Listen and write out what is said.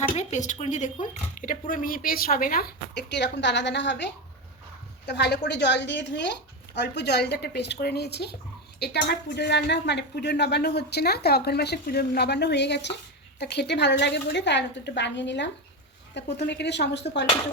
ভাবে পেস্ট করে নিয়ে দেখুন, এটা পুরো মিহি পেস্ট হবে না, একটু এরকম দানা দানা হবে। তো ভালো করে জল দিয়ে ধুয়ে অল্প জল দিয়ে একটা পেস্ট করে নিয়েছি। এটা আমার পুজোর রান্না, মানে পুজোর নবান্ন হচ্ছে না, তা অঘ্রাণ মাসে পুজোর নবান্ন হয়ে গেছে, তা খেতে ভালো লাগে বলে তার একটু বানিয়ে নিলাম। তা প্রথমে এখানে সমস্ত ফল কুচো।